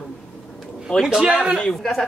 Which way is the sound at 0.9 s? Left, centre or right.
Centre.